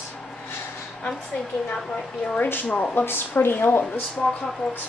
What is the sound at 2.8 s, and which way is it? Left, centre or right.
Speech, left.